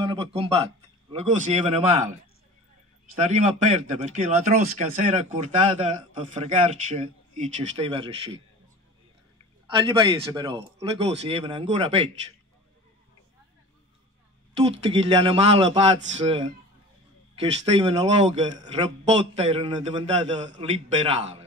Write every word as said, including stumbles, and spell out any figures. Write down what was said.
Per combattere, le cose erano male. Staremo a perdere perché la trosca si era accordata per fregarci e ci stava a riuscire. Agli paesi però le cose erano ancora peggio. Tutti gli animali pazzi che stavano là, rebotta erano diventati liberali.